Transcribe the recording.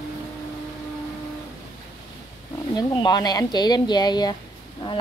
Những con bò này anh chị đem về.